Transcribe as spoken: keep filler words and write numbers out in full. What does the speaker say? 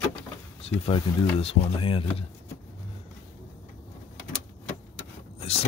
See if I can do this one-handed. They